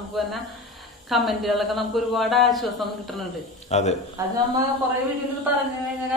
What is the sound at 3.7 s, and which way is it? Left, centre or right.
Speech, left.